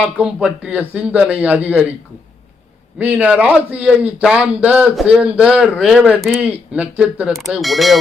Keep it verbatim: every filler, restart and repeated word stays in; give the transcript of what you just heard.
பற்றிய சிந்தனை அதிகரிக்கும். மீன ராசியை சார்ந்த சேர்ந்த ரேவதி நட்சத்திரத்தை உடைய.